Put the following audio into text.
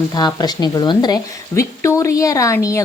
ಪ್ರಶ್ನೆಗಳು ಅಂದರೆ, ವಿಕ್ಟೋರಿಯಾ ರಾಣಿಯ.